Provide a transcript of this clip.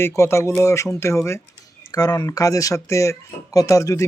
এই কথাগুলো শুনতে হবে, কারণ কাজের সাথে কথার যদি।